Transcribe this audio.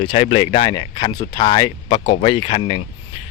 รือใช้เบรกได้เนี่ยคันสุดท้ายประกบไว้อีกคันหนึ่ง